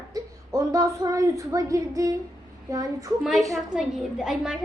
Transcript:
Ondan sonra YouTube'a girdi. Yani çok değişik oldu. Minecraft'a girdi. Ay, Minecraft.